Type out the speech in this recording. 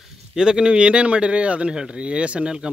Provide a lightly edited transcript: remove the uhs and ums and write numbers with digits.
ಇದಕ್ಕೆ ನೀವು ಏನೇನು ಮಾಡಿರಿ ಅದನ್ನು ಹೇಳ್ರಿ. ASNL.